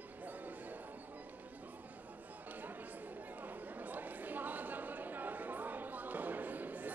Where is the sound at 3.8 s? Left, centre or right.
Right.